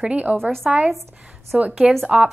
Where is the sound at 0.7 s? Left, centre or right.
Right.